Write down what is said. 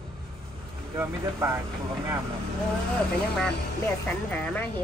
เดี๋ยวมีแต่ปลาตัวงามเนาะ เออ ก็ยังมาแม่สรรหามาเห็